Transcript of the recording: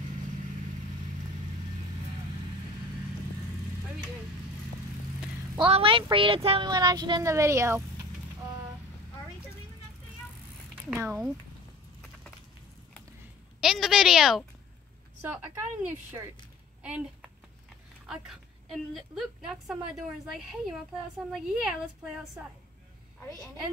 What are we doing? Well, I'm waiting for you to tell me when I should end the video. Are we filming the next video? No. End the video! So I got a new shirt, and Luke knocks on my door and is like, hey, you want to play outside? I'm like, yeah, let's play outside. Are we ending?